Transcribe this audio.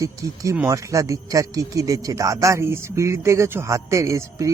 কি কি মশলা দিচ্ছে আর কি কি দিচ্ছে। দাদার স্পিড দেখেছো, হাতের স্পিড।